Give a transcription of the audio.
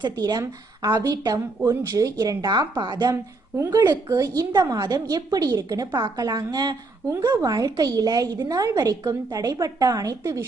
நட்சத்திரம் அவிட்டம் 1 2ஆம் பாதம். உங்களுக்கு இந்த மாதம் எப்படி இருக்குன்னு பார்க்கலாங்க. உங்க வாழ்க்கையில இது நாள் வரைக்கும் தடைப்பட்ட அனைத்து